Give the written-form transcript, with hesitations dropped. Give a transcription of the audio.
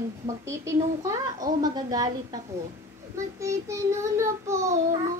Magtitino ka o magagalit ako? Magtitino na po.